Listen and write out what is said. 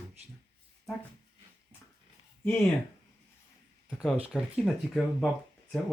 Так? І така ось картина, тільки бабця.